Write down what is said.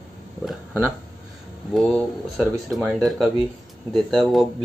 और है ना, वो सर्विस रिमाइंडर का भी देता है वो।